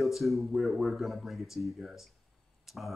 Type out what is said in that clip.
We're going to bring it to you guys.